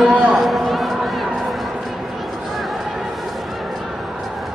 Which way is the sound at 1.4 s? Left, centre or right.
Centre.